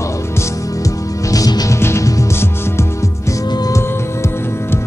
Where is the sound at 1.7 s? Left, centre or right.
Left.